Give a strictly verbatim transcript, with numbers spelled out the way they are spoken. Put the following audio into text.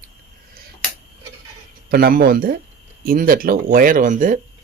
இப்போ நம்ம வந்து இந்த இடத்துல ஒயர் வந்து.